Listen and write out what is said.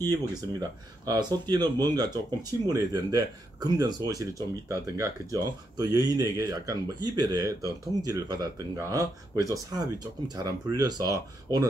보겠습니다. 소띠는 뭔가 조금 침울해야 되는데 금전 소실이 좀 있다든가, 그죠? 또 여인에게 약간 뭐 이별의 어떤 통지를 받았든가, 그래서 사업이 조금 잘 안 풀려서 오늘.